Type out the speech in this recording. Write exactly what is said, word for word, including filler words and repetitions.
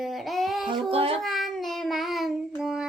그래 바로 꺼요? 소중한 내 마음 모아.